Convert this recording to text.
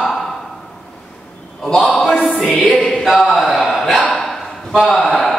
वापस से तारा पारा।